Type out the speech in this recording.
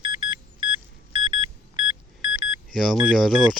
Yağmur yağdı.